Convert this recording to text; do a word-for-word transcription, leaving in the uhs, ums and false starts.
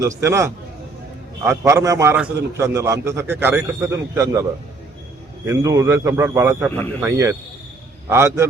नसते ना. आज फार माझ्या महाराष्ट्राचं नुकसान झालं, आमच्यासारख्या कार्यकर्त्याचं नुकसान झालं. हिंदू हृदय सम्राट बाळासाहेब ठाकरे नाही आहेत आज जर.